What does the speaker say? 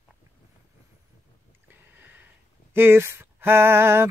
If I